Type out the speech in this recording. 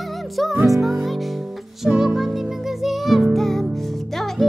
Nem szólsz majd, hát sokat nem meg az értem, de.